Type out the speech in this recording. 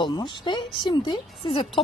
Olmuş ve şimdi size.